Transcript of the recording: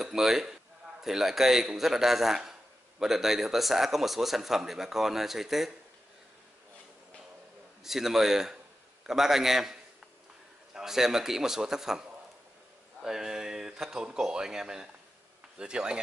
Mới, thể loại cây cũng rất là đa dạng. Và đợt này thì hợp tác xã có một số sản phẩm để bà con chơi Tết. Xin mời các bác anh em xem kỹ một số tác phẩm. Đây, thất thốn cổ anh em này, giới thiệu anh em.